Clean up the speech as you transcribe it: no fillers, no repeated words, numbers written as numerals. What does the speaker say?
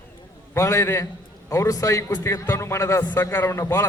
ಬಹಳ ಇದೆ. ಅವರು ಸಹ ಈ ಕುಸ್ತಿಗೆ ತನುಮನದ ಸಹಕಾರವನ್ನು ಬಹಳ.